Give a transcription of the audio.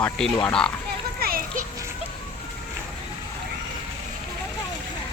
Patilwada.